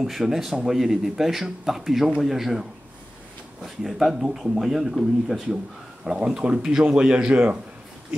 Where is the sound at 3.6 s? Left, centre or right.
Centre.